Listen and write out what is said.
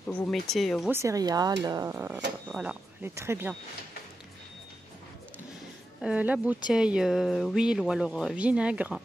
Vous mettez vos céréales, voilà, elle est très bien. La bouteille huile ou alors vinaigre.